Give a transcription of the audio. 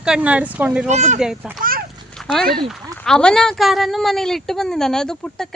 ಕಣ್ಣಾಡಿಸ್ಕೊಂಡಿರುವ ಬುದ್ಧಿ ಆಯ್ತಾ? ಅವನ ಕಾರನ್ನು ಮನೇಲಿ ಇಟ್ಟು ಬಂದಿದ್ದಾನೆ, ಅದು ಪುಟ್ಟ.